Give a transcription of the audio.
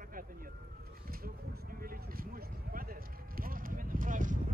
Проката нет. Чтобы пульс не увеличивать, мощность падает, но именно правильно.